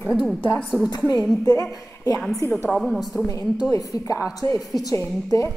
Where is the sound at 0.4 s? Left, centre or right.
Left.